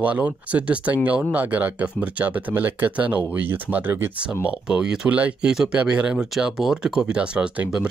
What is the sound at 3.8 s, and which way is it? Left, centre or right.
Speech, right.